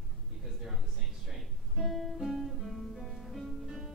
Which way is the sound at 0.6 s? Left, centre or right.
Centre.